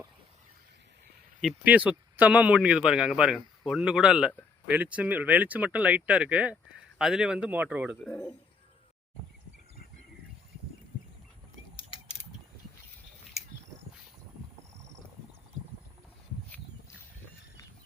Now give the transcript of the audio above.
இப்பயே சுத்தமாக மூடினுக்குது பாருங்கள். அங்கே பாருங்கள், ஒன்று கூட இல்லை. வெளிச்சம் மட்டும் லைட்டாக இருக்குது. அதுலேயே வந்து மோட்ரு ஓடுது.